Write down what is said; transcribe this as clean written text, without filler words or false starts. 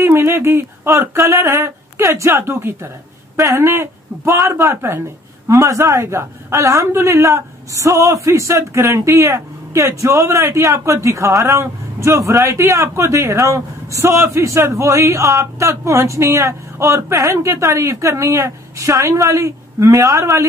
मिलेगी और कलर है कि जादू की तरह, पहने बार बार पहने, मजा आएगा। अल्हम्दुलिल्लाह 100% गारंटी है कि जो वैरायटी आपको दिखा रहा हूं, जो वैरायटी आपको दे रहा हूं, 100% वही आप तक पहुंचनी है और पहन के तारीफ करनी है, शाइन वाली, म्यार वाली।